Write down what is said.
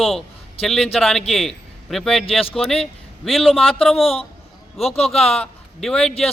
చెల్లించడానికి ప్రిపేర్ చేసుకొని వీళ్ళు మాత్రము ఒక్కొక్క డివైడ్.